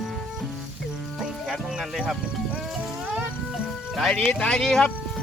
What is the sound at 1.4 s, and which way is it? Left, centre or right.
Speech, centre.